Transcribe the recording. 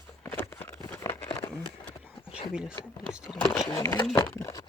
Aça bilirsem göstereyim.